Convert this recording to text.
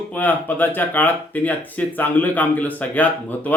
पदाच्या काळात त्यांनी अतिशय चांगलं काम केलं. सगळ्यात महत्त्वाचं.